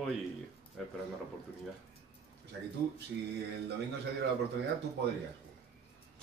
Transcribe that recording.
Y esperando la oportunidad. O sea que tú, si el domingo se diera la oportunidad, tú podrías jugar.